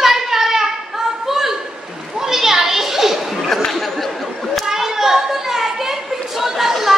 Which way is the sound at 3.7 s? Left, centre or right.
Centre.